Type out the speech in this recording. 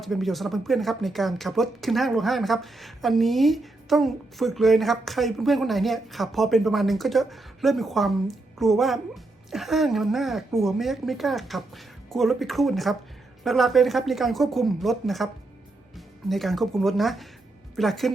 จะเป็นประโยชน์สำหรับเพื่อนๆนะครับในการขับรถขึ้นห้างลงห้างนะครับ อันนี้ต้องฝึกเลยนะครับ ใครเพื่อนๆคนไหนเนี่ยขับพอเป็นประมาณหนึ่งก็จะเริ่มมีความกลัวว่า ห้างเนี่ยมันน่ากลัวไม่กล้าขับ กลัวรถไปครูดนะครับ หลักๆเลยนะครับในการควบคุมรถนะครับ ในการควบคุมรถนะ เวลาขึ้น